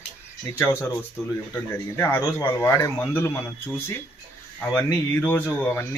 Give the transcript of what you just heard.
నిత్యావసర వస్తువులు ఇవ్వటం జరిగింది. ఆ రోజు వాళ్ళు వాడే మందులు మనం చూసి అవన్నీ ఈరోజు అవన్నీ.